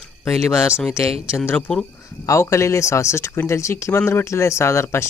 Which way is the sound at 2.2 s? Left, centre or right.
Left.